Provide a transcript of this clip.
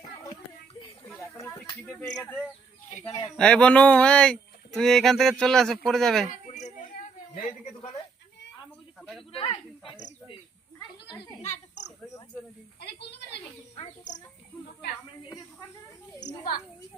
এই বনু, এই তুই এখান থেকে চলে আসে, পড়ে যাবে।